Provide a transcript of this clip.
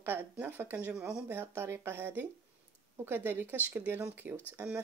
عندنا فكنجمعوهم بهذه الطريقة هذه، وكذلك الشكل ديالهم cute. اما.